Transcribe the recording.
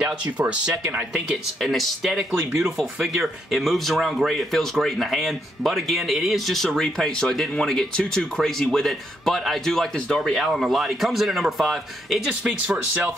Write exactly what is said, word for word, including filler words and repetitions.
Doubt you for a second. I think it's an aesthetically beautiful figure. It moves around great. It feels great in the hand. But again, it is just a repaint, so I didn't want to get too, too crazy with it. But I do like this Darby Allin a lot. He comes in at number five. It just speaks for itself.